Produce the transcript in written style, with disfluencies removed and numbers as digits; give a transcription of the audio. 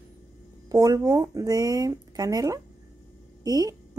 Polvo de canela y